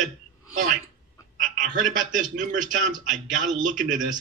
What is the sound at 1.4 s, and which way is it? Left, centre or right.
Speech, right.